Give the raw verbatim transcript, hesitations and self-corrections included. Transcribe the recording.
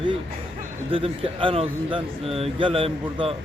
Dedim ki en azından e, geleyim burada.